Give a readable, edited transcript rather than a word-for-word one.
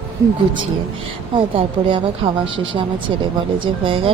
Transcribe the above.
গুছিয়ে। হ্যাঁ, তারপরে আবার খাবার শেষে আমার ছেলে বলে যে হয়ে গেল।